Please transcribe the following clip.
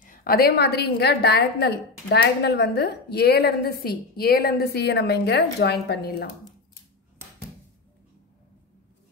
அதே மாதிரி இங்கே டயக்னல் வந்து ஏலேருந்து சியை நம்ம இங்கே ஜாயின் பண்ணிடலாம்.